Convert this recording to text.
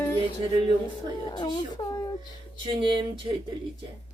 우리의 죄를 용서하여 주시옵소서. 주님, 저희들 이제.